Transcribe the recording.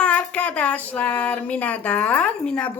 Arkadaşlar, Mina'dan. Mina.